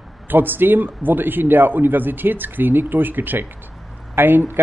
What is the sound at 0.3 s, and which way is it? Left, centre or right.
Speech, right.